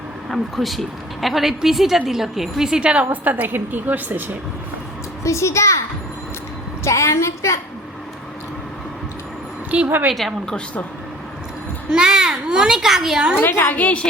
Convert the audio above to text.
আমি খুশি। এখন এই পিসিটা দিল কে? পিসিটার অবস্থা দেখেন কি করছে সে। পিসিটা চাই আমি একটা। কিভাবে এটা এমন করছো? না, অনেক আগে, অনেক আগেই সে।